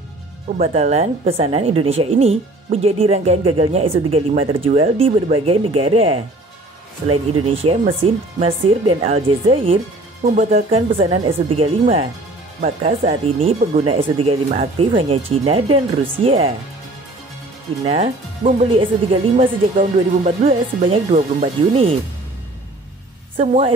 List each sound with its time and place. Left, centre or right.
0.6 s a woman's voice: right
7.4 s a woman's voice: right
17.8 s a woman's voice: right
23.3 s a woman's voice: right